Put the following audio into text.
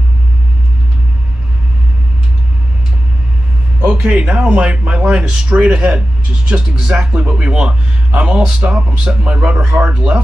Okay, now my line is straight ahead, which is just exactly what we want. I'm all stop. I'm setting my rudder hard left.